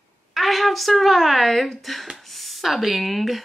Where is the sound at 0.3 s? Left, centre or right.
Centre.